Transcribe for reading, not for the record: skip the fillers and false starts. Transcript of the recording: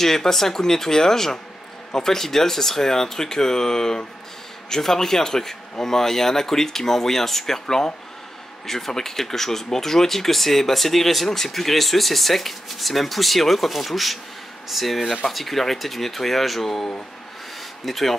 J'ai passé un coup de nettoyage. En fait, l'idéal, ce serait un truc. Je vais fabriquer un truc. Il y a un acolyte qui m'a envoyé un super plan. Je vais fabriquer quelque chose. Bon, toujours est-il que c'est dégraissé, donc c'est plus graisseux, c'est sec, c'est même poussiéreux quand on touche. C'est la particularité du nettoyage au nettoyant.